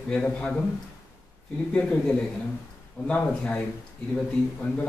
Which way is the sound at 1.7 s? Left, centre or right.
Centre.